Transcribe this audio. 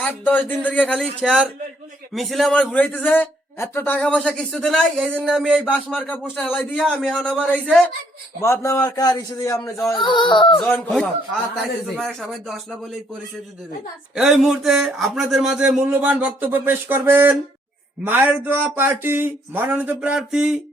8-10 দিন ধরে খালি শেয়ার মিছিলে আমার ঘুরাইতেছে, একটা টাকা পয়সা কিছুতে নাই। এই জন্য আমি এই বাস মার্কা পোস্টার হেলাই দিয়া আমি এখন আবার এই যে বদনা মার্কা ইসে দিয়ে আমরা জয়েন করলাম। আর তাইলে তোমার সবাই 10 বলেই পরিচিতি দেবে। এই মুহূর্তে আপনাদের মাঝে মূল্যবান বক্তব্য পেশ করবেন মায়ের দোয়া পার্টি মনোনীত প্রার্থী।